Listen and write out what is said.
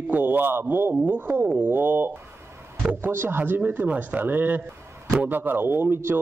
以降はもう謀反を起こし始めてましたね。もうだから近江町。